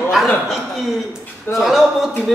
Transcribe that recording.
Arep iki. Soalnya apa wedine?